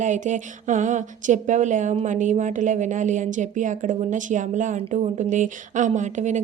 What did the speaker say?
అయితే చెప్పావులే అమ్మ, నీ మాటలే వినాలి అని చెప్పి అక్కడ ఉన్న శ్యామల అంటూ ఉంటుంది. ఆ మాట విన.